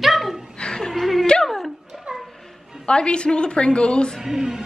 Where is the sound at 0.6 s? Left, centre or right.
Centre.